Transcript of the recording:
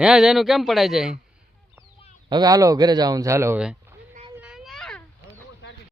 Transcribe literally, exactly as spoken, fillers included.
હે, જેનું કેમ પડાય જાય? હવે હાલો, ઘરે જવાનું છે, હાલો હવે.